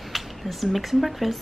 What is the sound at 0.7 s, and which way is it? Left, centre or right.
Speech, centre.